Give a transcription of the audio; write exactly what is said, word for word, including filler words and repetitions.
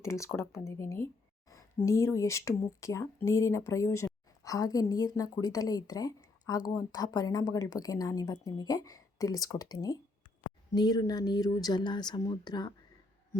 ತಿಳಿಸ್ಕೊಡೋಕೆ ಬಂದಿದ್ದೀನಿ. ನೀರು ಎಷ್ಟು ಮುಖ್ಯ, ನೀರಿನ ಪ್ರಯೋಜನ, ಹಾಗೆ ನೀರನ್ನ ಕುಡಿದಲೇ ಇದ್ದರೆ ಆಗುವಂತಹ ಪರಿಣಾಮಗಳ ಬಗ್ಗೆ ನಾನು ಇವತ್ತು ನಿಮಗೆ ತಿಳಿಸ್ಕೊಡ್ತೀನಿ. ನೀರನ್ನ ನೀರು, ಜಲ, ಸಮುದ್ರ.